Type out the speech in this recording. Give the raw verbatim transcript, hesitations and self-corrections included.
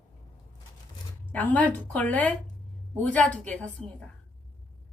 양말 두 컬레, 모자 두 개 샀습니다.